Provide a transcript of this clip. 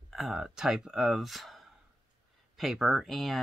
type of paper.